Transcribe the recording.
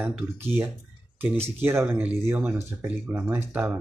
Turquía, que ni siquiera hablan el idioma, nuestras películas no estaban.